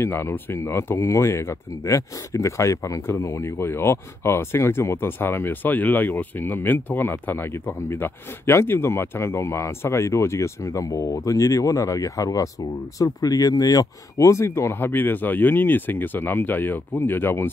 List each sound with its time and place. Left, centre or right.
0.0 s speech: left